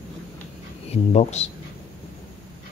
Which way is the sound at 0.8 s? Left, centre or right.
Left.